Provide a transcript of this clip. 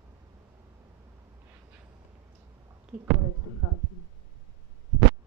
কি করে একটু খাওয়ার জন্য।